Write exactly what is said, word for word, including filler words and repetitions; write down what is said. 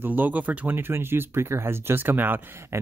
The logo for twenty twenty-two's Precure has just come out, and